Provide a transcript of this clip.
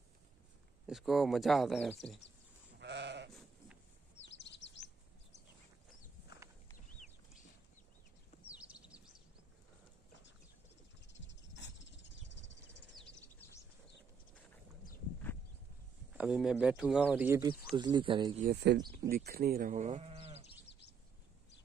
इसको मज़ा आता है ऐसे। अभी मैं बैठूंगा और ये भी खुजली करेगी, ऐसे दिख नहीं रहा होगा।